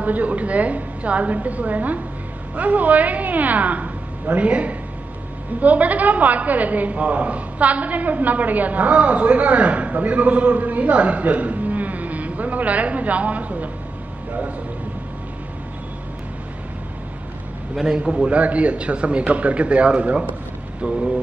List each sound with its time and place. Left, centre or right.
0.0 s a woman's voice: right
17.7 s a man's voice: centre
20.8 s speech: centre